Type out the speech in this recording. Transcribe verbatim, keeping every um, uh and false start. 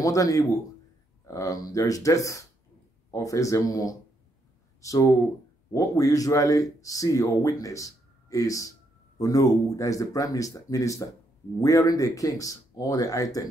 Modern Igbo, um, there is death of Ezemmụọ. So what we usually see or witness is Onowu, that is the prime minister, minister wearing the kings all the items.